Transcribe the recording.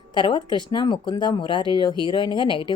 తర్వాత కృష్ణ ముకుంద మురారిలో హీరోయిన్గా నెగటివ్.